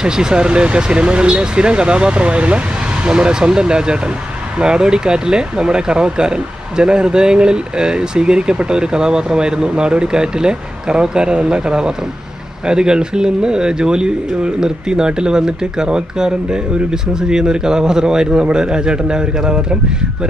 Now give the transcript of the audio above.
ശശി സാറിന്റെയൊക്കെ സിനിമകളിലെ സ്ഥിരം കഥാപാത്രമായിരുന്ന നമ്മുടെ സ്വന്തം രാജേട്ടൻ, നാടോടിക്കാറ്റിലെ നമ്മുടെ കറവക്കാരൻ, ജനഹൃദയങ്ങളിൽ സ്വീകരിക്കപ്പെട്ട ഒരു കഥാപാത്രമായിരുന്നു നാടോടിക്കാറ്റിലെ കറവക്കാരൻ എന്ന കഥാപാത്രം. അതായത് ഗൾഫിൽ നിന്ന് ജോലി നിർത്തി നാട്ടിൽ വന്നിട്ട് കറവക്കാരന്റെ ഒരു ബിസിനസ് ചെയ്യുന്ന ഒരു കഥാപാത്രമായിരുന്നു നമ്മുടെ രാജേട്ടന്റെ ആ ഒരു കഥാപാത്രം. അപ്പോൾ.